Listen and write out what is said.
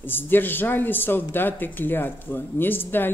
Сдержали солдаты клятву, не сдали.